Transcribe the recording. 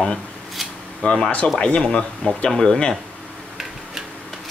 Rồi mã số 7 nha mọi người, 150 ngàn.